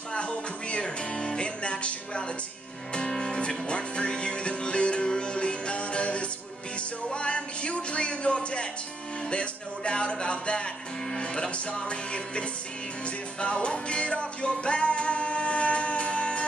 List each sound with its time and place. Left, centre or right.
0.1 s music: left